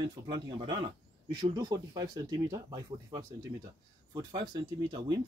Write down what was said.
For planting a banana, you should do 45 centimeter by 45 centimeter. 45 centimeter width.